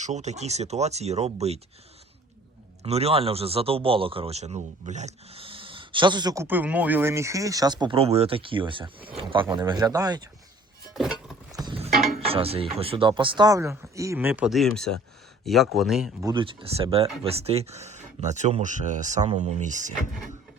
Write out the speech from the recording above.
Що в такій ситуації робить? Ну реально вже задовбало, короче, ну, блядь. Зараз ось купив нові леміхи, зараз попробую такі ось. Отак вони виглядають. Зараз я їх ось сюди поставлю, і ми подивимося, як вони будуть себе вести на цьому ж самому місці.